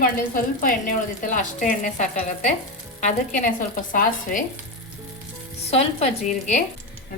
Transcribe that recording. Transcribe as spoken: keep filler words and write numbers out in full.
ಬಾಣಲಿ ಸ್ವಲ್ಪ ಎಣ್ಣೆ ಉಳಿದಿತ್ತಲ್ಲ, ಅಷ್ಟೇ ಎಣ್ಣೆ ಸಾಕಾಗತ್ತೆ. ಅದಕ್ಕೇ ಸ್ವಲ್ಪ ಸಾಸಿವೆ, ಸ್ವಲ್ಪ ಜೀರಿಗೆ.